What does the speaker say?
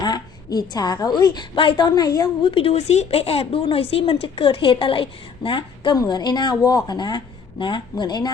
อิจฉาเขาเอ้ยไปตอนไหนอะอุ้ยไปดูซิไปแอบดูหน่อยซิมันจะเกิดเหตุอะไรนะ ก็เหมือนไอ้หน้าวอกอะนะเหมือนไอ้หน้า